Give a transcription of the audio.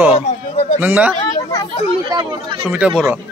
नोंना? सुमिता बर'।